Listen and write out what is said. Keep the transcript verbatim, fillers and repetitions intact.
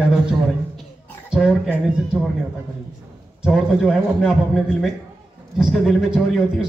यादव चोर है। चोर कहने से चोर नहीं होता कोई। चोर तो जो है वो अपने आप अपने दिल में, जिसके दिल में चोरी होती है।